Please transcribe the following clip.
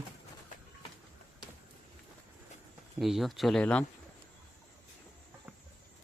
এই যে চলে এলাম।